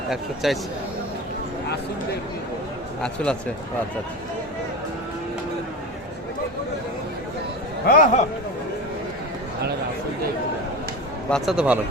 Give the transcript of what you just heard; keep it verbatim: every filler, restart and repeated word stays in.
একশো চাইছে। আঁচল আছে। আচ্ছা আচ্ছা। বাচ্চা তো ভালো।